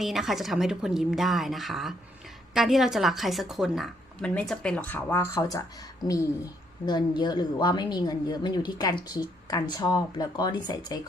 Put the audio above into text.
นี้นะคะจะทำให้ทุกคนยิ้มได้นะคะ การที่เราจะรักใครสักคนน่ะ มันไม่จำเป็นหรอกค่ะว่าเขาจะมีเงินเยอะหรือว่าไม่มีเงินเยอะ มันอยู่ที่การคลิกการชอบ แล้วก็นิสัยใจ